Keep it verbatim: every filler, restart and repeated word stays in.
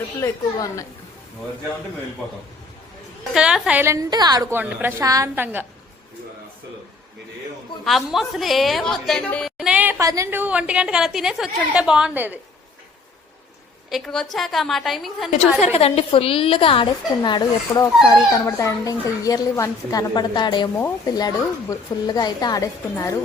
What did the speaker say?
అరుపులు ఎక్కువగా ఉన్నాయి. నువ్వు వచ్చావంటే మేము వెళ్ళిపోతాం. చక్కగా సైలెంట్ గా ఆడుకోండి ప్రశాంతంగా. అస్సలు మీరు ఏం అమ్మ అసలు ఏం వద్దండి. నే పన్నెండు ఒంటి గంటకు అలా తినేసి వచ్చి ఉంటే బాగుండేది. ఇక్కడికి వచ్చాక మా టైమింగ్స్ అన్ని చూసారు కదండి, ఫుల్గా ఆడేసుకున్నాడు. ఎప్పుడో ఒకసారి కనబడతాడంటే ఇంకా ఇయర్లీ వన్స్ కనపడతాడేమో పిల్లాడు. ఫుల్గా అయితే ఆడేసుకున్నారు.